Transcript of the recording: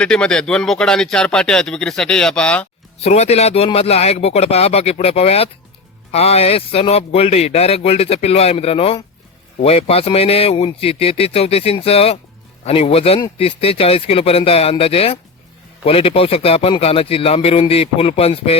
मध्ये दोन बोकड आणि चार पाटे आहेत विक्रीसाठी. या पहा. सुरुवातीला दोन मधला हा एक बोकड पहा, बाकी पुढे पाहूयात. हा आहे son of Goldy, direct गोल्डीचा pillow आहे मित्रांनो. वय 5 महिने, उंची 33-34 इंच आणि वजन 30 ते 40 किलो पर्यंत आहे अंदाजे. क्वालिटी पाहू शकता आपण, कानाची लांबी, रुंदी, फुल पंच.